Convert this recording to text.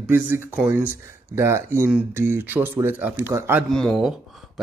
Basic coins that are in the Trustwallet app. You can add more.